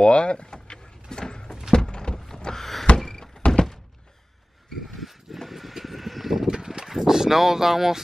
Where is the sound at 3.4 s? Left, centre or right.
Left.